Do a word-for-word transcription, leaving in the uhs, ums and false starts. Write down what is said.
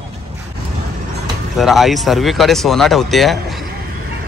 तर आई सर्वीकडे सोना ठेवते.